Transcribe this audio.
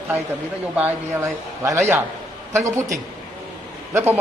ไทยจะมีนโยบายมีอะไรหลาย ๆ อย่าง ท่านก็พูดจริง แล้วพอ